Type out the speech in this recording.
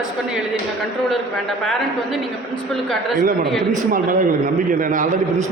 பண்ணி எழுதிருங்க, கண்ட்ரோலருக்கு வேண்டாம். பேரண்ட் வந்து நீங்கள் பிரின்சிபலுக்கு அட்ரஸ். இல்லை மேடம், பிரின்சிபால் மேலே எங்களுக்கு நம்பிக்கை இல்லை. ஏன்னா ஆல்ரெடி பிரின்சிபால்.